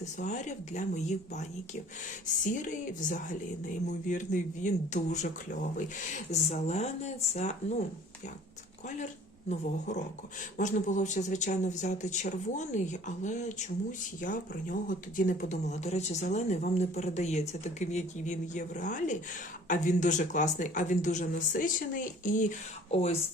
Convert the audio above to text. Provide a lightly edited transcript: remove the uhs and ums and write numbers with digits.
Аксесуарів для моїх баніків. Сірий взагалі неймовірний, він дуже кльовий. Зелений — це, ну, як це, колір нового року. Можна було ще, звичайно, взяти червоний, але чомусь я про нього тоді не подумала. До речі, зелений вам не передається таким, який він є в реалі, а він дуже класний, а він дуже насичений. І ось.